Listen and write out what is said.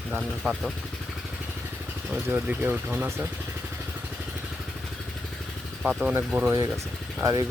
ধানের পাতক। ওই যে ওদিকে উঠোন আছে, পাতা অনেক বড় হয়ে গেছে। আর।